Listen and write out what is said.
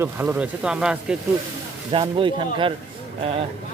ভালো রয়েছে। তো আমরা আজকে একটু জানবো এখানকার।